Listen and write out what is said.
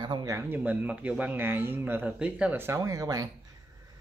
Thông cảm như mình, mặc dù ban ngày nhưng mà thời tiết rất là xấu nha các bạn.